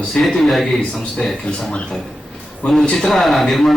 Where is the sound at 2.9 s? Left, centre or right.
Centre.